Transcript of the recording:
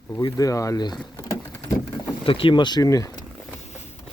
В ідеалі. Такі машини.